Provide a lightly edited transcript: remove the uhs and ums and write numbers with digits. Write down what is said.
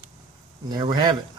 And there we have it.